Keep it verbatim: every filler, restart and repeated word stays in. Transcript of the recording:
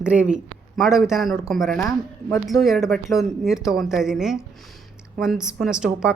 Gravy ಮಾಡೋ ವಿಧಾನ ನೋಡ್ಕೊಂಬರೋಣ. ಮೊದಲು ಎರಡು ಬಟ್ಲು ನೀರು ತೊಗೊತಾ ಇದ್ದೀನಿ. ಒಂದು ಸ್ಪೂನಷ್ಟು ಉಪ್ಪು.